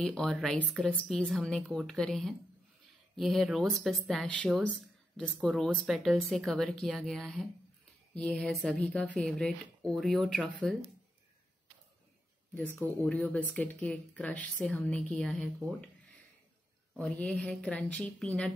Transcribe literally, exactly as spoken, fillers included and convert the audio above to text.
और rice crispies हमने coat करे हैं। ये है रोज़ पिस्ताशियोज, जिसको रोज़ पेटल से कवर किया गया है। ये है सभी का favourite Oreo truffle, जिसको ओरियो बिस्किट के क्रश से हमने किया है कोट। और ये है क्रंची पीनट।